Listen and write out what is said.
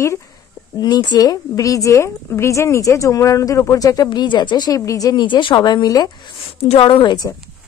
নিচে ব্রিজের নিচে, যমুনা নদীর ওপর যে একটা ব্রিজ আছে, সেই ব্রিজের নিচে সবাই মিলে জড়ো হয়েছে।